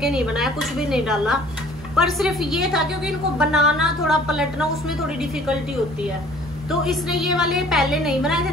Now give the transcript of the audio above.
नहीं बनाया, कुछ भी नहीं डाला, पर सिर्फ ये था क्योंकि इनको बनाना थोड़ा पलटना उसमें थोड़ी डिफिकल्टी होती है, तो इसने ये वाले पहले नहीं बनाए थे।